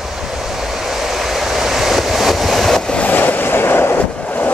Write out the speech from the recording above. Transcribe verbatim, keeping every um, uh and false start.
(no speech)